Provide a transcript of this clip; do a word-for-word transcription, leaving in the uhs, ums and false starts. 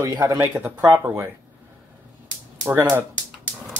Show you how to make it the proper way. We're gonna